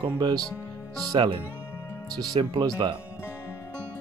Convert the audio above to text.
Cucumbers selling. It's as simple as that.